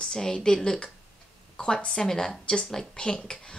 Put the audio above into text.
Say they look quite similar, just like pink.